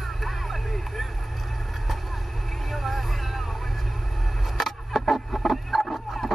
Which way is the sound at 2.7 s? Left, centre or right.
Centre.